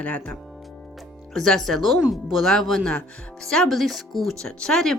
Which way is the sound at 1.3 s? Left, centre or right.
Centre.